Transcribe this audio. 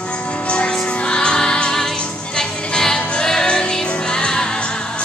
More to find than can ever be found.